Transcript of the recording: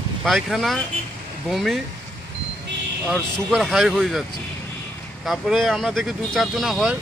পায়খানা, বমি আর sugar high হয়ে যাচ্ছে। তারপরে আমরা দেখি দু চারজনা হয়।